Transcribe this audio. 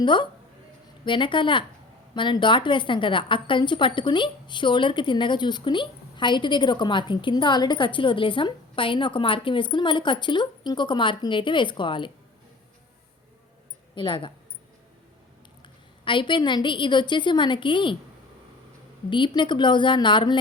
వెనకాల మనం డాట్ వేస్తాం కదా, అక్కడి నుంచి పట్టుకుని షోల్డర్కి తిన్నగా చూసుకుని హైట్ దగ్గర ఒక మార్కింగ్, కింద ఆల్రెడీ ఖర్చులు వదిలేసాం, పైన ఒక మార్కింగ్ వేసుకుని మళ్ళీ ఖర్చులు ఇంకొక మార్కింగ్ అయితే వేసుకోవాలి. ఇలాగా అయిపోయిందండి. ఇది వచ్చేసి మనకి డీప్ నెక్ బ్లౌజా నార్మల్.